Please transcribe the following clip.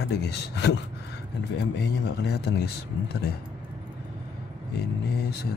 Ada guys. NVMe nya nggak kelihatan guys. Bentar ya. Ini.